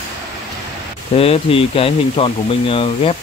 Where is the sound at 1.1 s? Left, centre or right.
Left.